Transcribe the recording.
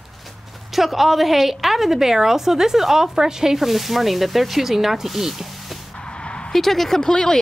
Took all the hay out of the barrel. So this is all fresh hay from this morning that they're choosing not to eat. He took it completely